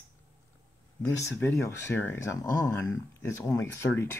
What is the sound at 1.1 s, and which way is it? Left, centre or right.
Speech, left.